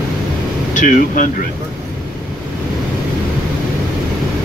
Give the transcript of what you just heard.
200.